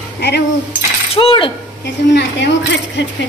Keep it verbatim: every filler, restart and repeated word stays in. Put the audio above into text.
अरे वो छोड़, कैसे बनाते हैं वो खच खच खच।